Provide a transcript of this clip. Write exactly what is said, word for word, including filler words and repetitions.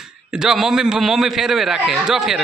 જો mummy mummy ફેરવે રાખે, જો ફેરવે.